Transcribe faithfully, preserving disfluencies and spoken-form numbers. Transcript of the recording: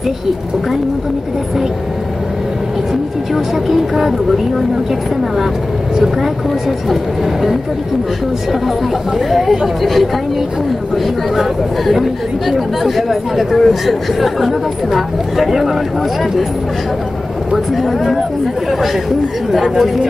ぜひお買い求めください。一日乗車券カードご利用のお客様は、初回降車時に読み取り機にお通しください。にかいめ以降のご利用は裏の日付をお見せください。このバスは両替方式です。お釣りは出ませんので、運賃は事前。